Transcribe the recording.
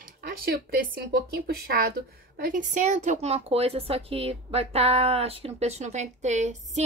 Achei o precinho um pouquinho puxado. Vai vir cento e alguma coisa, só que vai estar, acho que no preço de 95.